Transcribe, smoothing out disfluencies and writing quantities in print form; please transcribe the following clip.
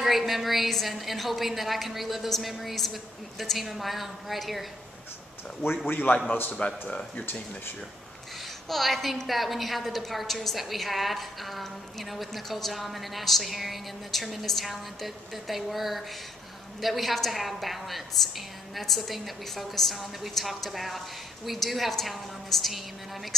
Great memories and hoping that I can relive those memories with the team of my own right here. Excellent. What do you like most about your team this year? Well, I think that when you have the departures that we had, you know, with Nicole Jahman and Ashley Herring and the tremendous talent that they were, that we have to have balance. And that's the thing that we focused on, that we've talked about. We do have talent on this team, and I'm